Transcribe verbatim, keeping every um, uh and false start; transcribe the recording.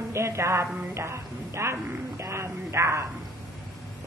Der Damen, Damen, Damen, Damen, Damen.